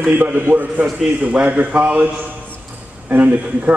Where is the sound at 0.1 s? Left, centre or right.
Right.